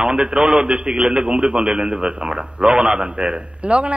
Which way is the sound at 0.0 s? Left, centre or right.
Right.